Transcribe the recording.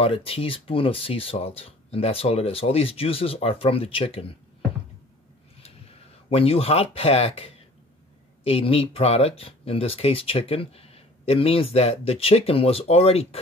About a teaspoon of sea salt, and that's all it is. All these juices are from the chicken. When you Hotpack a meat product, in this case chicken, it means that the chicken was already